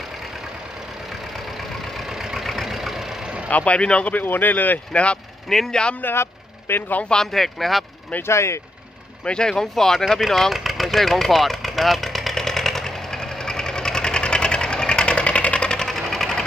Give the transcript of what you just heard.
เอาไปพี่น้องก็ไปโอนได้เลยนะครับเน้นย้ำนะครับเป็นของฟาร์มเทคนะครับไม่ใช่ของฟอร์ดนะครับพี่น้องไม่ใช่ของฟอร์ดนะครับ